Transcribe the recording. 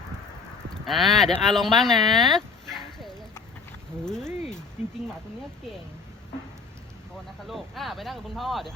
เดี๋ยวอาลองบ้างนะ นั่งเฉยเลย เฮ้ย จริง ๆ หมาตัวเนี้ยเก่งโทษนะคะลูก ไปนั่งกับคุณพ่อเดี๋ยว